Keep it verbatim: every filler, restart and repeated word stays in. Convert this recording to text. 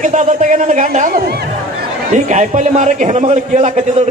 ನನ್ನ ಗಂಡ. ಈ ಕಾಯಿಪಲ್ಯ ಮಾರಕ್ಕೆ ಹೆಣ್ಮಗಳು ಕೇಳಾಕತ್ತಿದ್ರು.